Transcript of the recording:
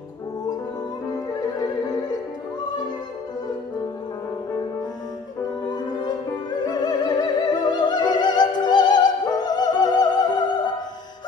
고향이 다 있는데 나는 왜.